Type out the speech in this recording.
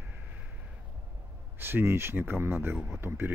Синичником надо его потом перейти.